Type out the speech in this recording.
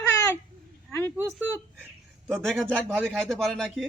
ভাই, আমি প্রস্তুত। তো দেখা যাক ভাবি খাইতে পারে নাকি।